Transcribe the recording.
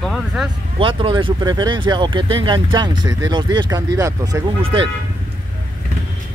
¿Cómo dices? Cuatro de su preferencia o que tengan chance de los 10 candidatos, según usted.